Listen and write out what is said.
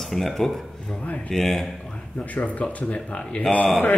From that book. Right. Yeah. I'm not sure I've got to that part yet. Oh,